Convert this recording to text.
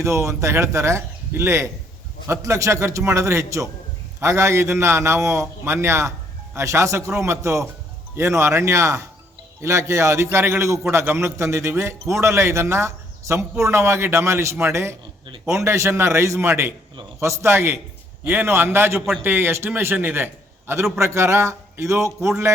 ಇದು ಅಂತ ಹೇಳ್ತಾರೆ. ಇಲ್ಲಿ 10 ಲಕ್ಷ ಖರ್ಚು ಮಾಡಿದ್ರೆ ಹೆಚ್ಚು. ಹಾಗಾಗಿ ಇದನ್ನು ನಾವು ಮಾನ್ಯ ಶಾಸಕರು ಮತ್ತು ಏನು ಅರಣ್ಯ ಇಲಾಖೆಯ ಅಧಿಕಾರಿಗಳಿಗೂ ಕೂಡ ಗಮನಕ್ಕೆ ತಂದಿದ್ದೀವಿ. ಕೂಡಲೇ ಇದನ್ನು ಸಂಪೂರ್ಣವಾಗಿ ಡೆಮಾಲಿಷ್ ಮಾಡಿ, ಫೌಂಡೇಶನ್ನ ರೈಸ್ ಮಾಡಿ, ಹೊಸದಾಗಿ ಏನು ಅಂದಾಜು ಪಟ್ಟಿ ಎಸ್ಟಿಮೇಷನ್ ಇದೆ, ಅದ್ರ ಪ್ರಕಾರ ಇದು ಕೂಡಲೇ.